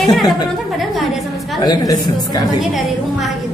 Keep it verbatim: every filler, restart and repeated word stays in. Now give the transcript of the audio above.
Kayaknya ada penonton, padahal nggak ada sama sekali. Padahal nggak ada sama sekali. Penontonnya dari rumah gitu.